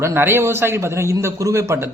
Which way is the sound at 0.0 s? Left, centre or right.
Right.